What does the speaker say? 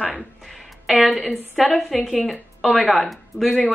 And instead of thinking, oh my God, losing